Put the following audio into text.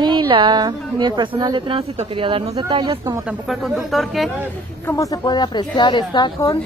Ni el personal de tránsito quería darnos detalles, como tampoco el conductor que, como se puede apreciar, está con